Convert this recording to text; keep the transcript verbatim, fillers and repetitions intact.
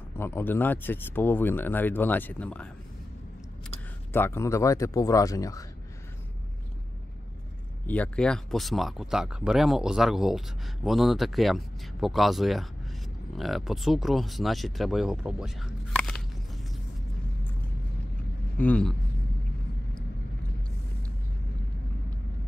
одинадцять з половиною, навіть дванадцять немає. Так, ну давайте по враженнях. Яке по смаку? Так, беремо Озарк Голд. Воно не таке показує по цукру, значить, треба його пробувати. Ммм.